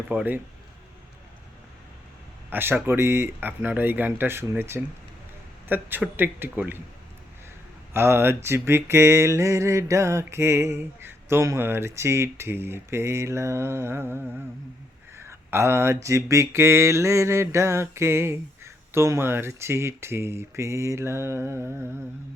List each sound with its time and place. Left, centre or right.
0.1 s speech: right
2.5 s speech: right
7.9 s a sound: right